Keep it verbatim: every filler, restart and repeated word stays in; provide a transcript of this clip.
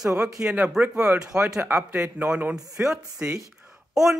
Zurück hier in der Brickworld, heute Update neunundvierzig und